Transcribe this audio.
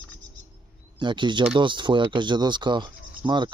Jakieś dziadostwo, jakaś dziadowska marka.